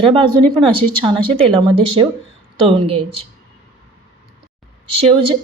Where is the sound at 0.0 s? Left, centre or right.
Right.